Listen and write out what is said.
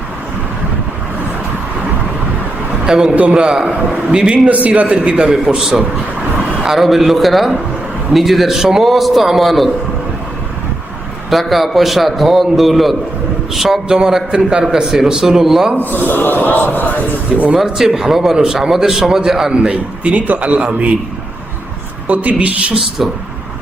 এবং তোমরা বিভিন্ন সিরাতের কিতাবে পড়ছ, আরবের লোকেরা নিজেদের সমস্ত আমানত, টাকা পয়সা, ধন দৌলত সব জমা রাখতেন কার কাছে? রাসূলুল্লাহ। ওনার চেয়ে ভালো মানুষ আমাদের সমাজে আর নাই। তিনি তো আল আমিন, অতি বিশ্বস্ত।